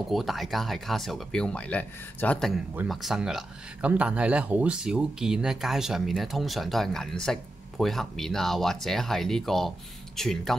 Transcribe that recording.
我估大家係 Casio 嘅錶迷咧，就一定唔會陌生噶啦。咁但係咧，好少見咧，街上面咧通常都係銀色配黑面啊，或者係呢個全金。